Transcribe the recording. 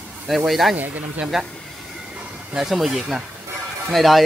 Đây quay đá nhẹ cho anh em xem cái. Này 60 Việt nè. Này đời.